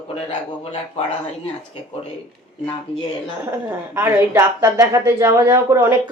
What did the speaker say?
করে রাখবো বলে আর করা হয়নি, আজকে করে নামিয়ে এলাম। আর ওই ডাক্তার দেখাতে যাওয়া যাওয়া করে অনেক।